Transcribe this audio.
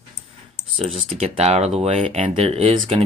So just to get that out of the way, and there is going to